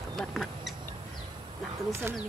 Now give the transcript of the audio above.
បាត់ដាក់ទៅនោះសិន។